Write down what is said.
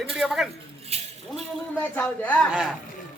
என்னுடைய மகன். உனக்கு எனக்கு மேட்ச் ஆகுது.